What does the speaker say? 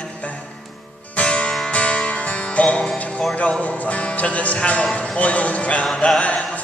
Back. Home to Cordova, to this hallowed, hoiled ground. I'm a